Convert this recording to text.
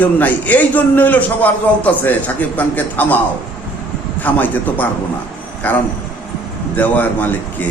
নাই। এই জন্য হইলো সবার জ্বলতাছে, শাকিব খানকে থামাও। থামাইতে তো পারবো না, কারণ দেওয়ার মালিককে।